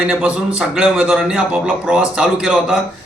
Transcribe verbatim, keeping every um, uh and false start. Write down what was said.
महिन्यापासून सगळ्या उमेदवारांनी आपापला प्रवास चालू केला होता.